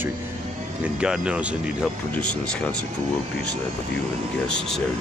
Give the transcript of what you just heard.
And God knows I need help producing this concert for world peace, and I'd love you and the guests Saturday.